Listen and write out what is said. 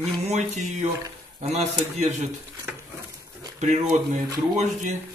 Не мойте ее, она содержит природные дрожжи.